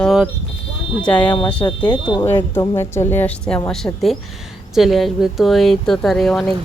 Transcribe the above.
যায় আমার সাথে, তো একদম চলে আসছে আমার সাথে, চলে আসবে। তো এই তো তারে অনেক।